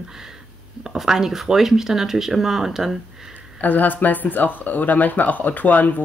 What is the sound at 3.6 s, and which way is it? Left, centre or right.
Speech, left.